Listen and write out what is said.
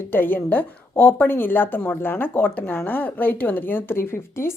Tie ഉണ്ട്. Opening ഇല്ലാത്ത മോഡലാണ്, കോട്ടൺ ആണ്. റേറ്റ് വന്നിരിക്കുന്നത് 350.